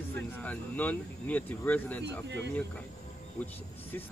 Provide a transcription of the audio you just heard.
And non-native residents of Jamaica, which.